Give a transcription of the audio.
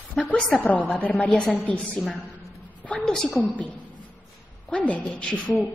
Ma questa prova per Maria Santissima, quando si compì? Quando è che ci fu